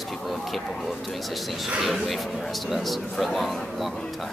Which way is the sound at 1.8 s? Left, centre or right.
Centre.